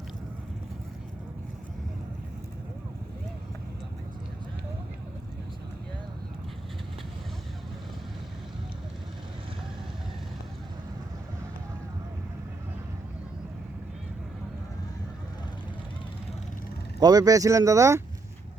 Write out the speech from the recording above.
কবে পেয়েছিলেন দাদা?